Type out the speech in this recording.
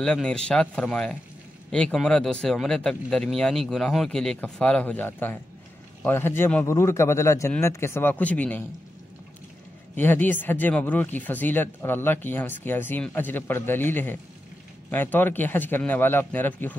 ने इरशाद फरमाया, एक उम्रा दूसरे उम्रे तक दरमियानी गुनाहों के लिए कफ़ारा हो जाता है और हज मबरूर का बदला जन्नत के सिवा कुछ भी नहीं। यह हदीस हज मबरूर की फजीलत और अल्लाह की यहाँ उसकी अज़ीम अज्र पर दलील है। मैं तौर के हज करने वाला अपने रब की।